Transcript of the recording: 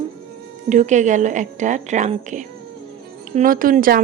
ঢুকে গেল একটা ট্রাঙ্কে। নতুন জামা।